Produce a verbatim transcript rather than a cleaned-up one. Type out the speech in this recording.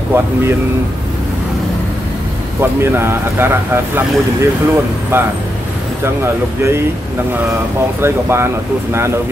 គាត់មានគាត់មានអាការៈស្លាប់មួយចំហៀងខ្លួនបាទអញ្ចឹងលោកយាយនិងបងស្រីក៏បានទស្សនានៅ។